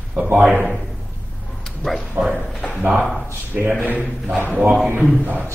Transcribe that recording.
Abiding. Right. All right. Not standing, not walking, not